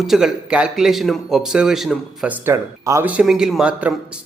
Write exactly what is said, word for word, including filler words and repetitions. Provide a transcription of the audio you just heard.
പൂച്ചകൾ കാൽക്കുലേഷനും ഒബ്സർവേഷനും ഫസ്റ്റാണ്. ആവശ്യമെങ്കിൽ മാത്രം.